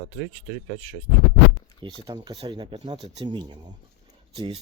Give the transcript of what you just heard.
3, 4, 5, 6. Якщо там косарі на 15, це мінімум. Це.